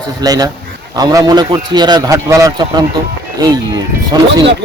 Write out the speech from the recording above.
লাইনা। আমরা মনে করছি এরা ঘাটবালার চক্রান্ত। এই সোনু সিং।